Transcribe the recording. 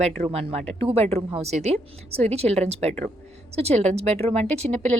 Bedroom అనమాట. 2 bedroom house ఇది. So ఇది children's bedroom. So children's bedroom అంటే చిన్నపిల్లలు.